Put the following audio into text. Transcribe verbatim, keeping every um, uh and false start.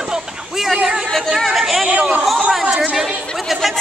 We are here at the third annual Home Run Derby with the